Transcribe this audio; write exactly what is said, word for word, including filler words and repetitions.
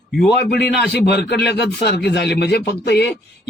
युवा पिढीनं अशी भरकटल्यागत सारखी झाली. म्हणजे फक्त हे.